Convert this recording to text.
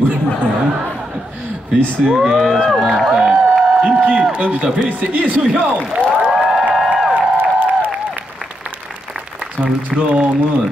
있는 베이스계 정말 인기 연주자 베이스 이수형. 자, 우리 드럼은.